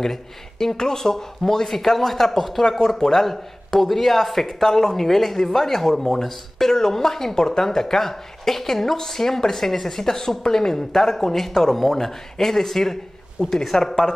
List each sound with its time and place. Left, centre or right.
0.0 s speech: centre